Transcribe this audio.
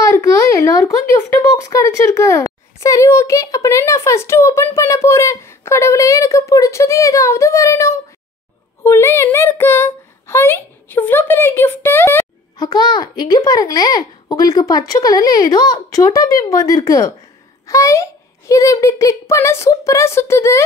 இருக்கு. எல்லாருக்கும் gift box கிடைச்சிருக்கு. சரி ஓகே, அப்படின்னா நான் ஃபர்ஸ்ட் ஓபன் பண்ண போறேன். கடவுளே, எனக்கு பிடிச்சது ஏதாவது வரணும். உள்ள என்ன இருக்கு? ஹை, இவ்ளோ பெரிய கிஃப்ட். அக்கா இங்க பாருங்களேன், உங்களுக்கு பச்சை கலர்ல ஏதோ சோட்டா பீம் வந்திருக்கு. ஹை, இதை இப்படி கிளிக் பண்ண சூப்பரா சுத்துது.